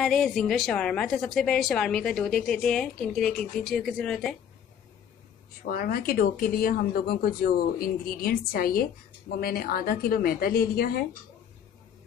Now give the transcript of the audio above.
रहे हैं ginger shawarma. तो सबसे पहले शवारमे का डो देख लेते हैं कि इनके लिए किन किन चीज़ों की ज़रूरत है। शवारमा के डो के लिए हम लोगों को जो इंग्रेडिएंट्स चाहिए वो मैंने आधा किलो मैदा ले लिया है।